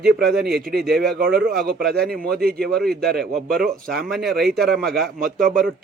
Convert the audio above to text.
ಮಾಜಿ ಪ್ರಧಾನಿ HD ದೇವೇಗೌಡರು ಹಾಗೂ ಪ್ರಧಾನಿ ಮೋದಿಜಿಯವರು ಇದ್ದಾರೆ. ಒಬ್ಬರು ಸಾಮಾನ್ಯ ರೈತರ ಮಗ, ಮತ್ತೊಬ್ಬರು.